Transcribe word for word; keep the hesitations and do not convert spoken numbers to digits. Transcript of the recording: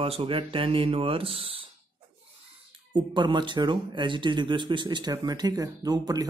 पास हो गया tan inverse, ऊपर मत छेड़ो, as it is लिख दो इसको इस स्टेप में, ठीक है, जो ऊपर लिखा।